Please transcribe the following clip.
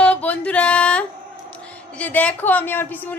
বন্ধুরা, এই যে দেখো আমি আমার পিসিমণি।